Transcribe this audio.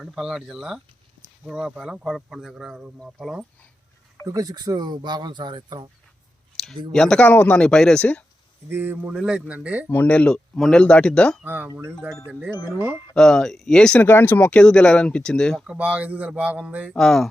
పల్నాడు జిల్లా గురవాపాలెం కోటప్పకొండ దగ్గర మా పొలం. 2K6 బాగుంది సార్ ఇత్తనం. ఎంతకాలం అవుతుందా నీ పైరేసి? ఇది 3 నెలలు అవుతుందండి. 3 నెలలు. 3 నెలలు దాటిద్దా? 3 నెలలు దాటిద్దండి మినిమం. వేసిన కాడి నుంచి మొక్క ఎదుగుదల ఎలా అనిపించింది? మొక్క బాగా ఎదుగుదల బాగుంది.